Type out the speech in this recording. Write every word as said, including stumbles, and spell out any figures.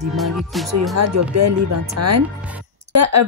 The Maggi cube. So you add your bay leaf and thyme. Stir.